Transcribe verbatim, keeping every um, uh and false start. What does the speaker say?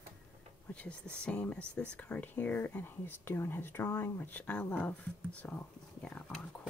which is the same as this card here, and he's doing his drawing, which I love. So yeah, encore.